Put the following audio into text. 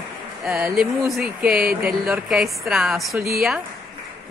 Le musiche dell'orchestra Solia.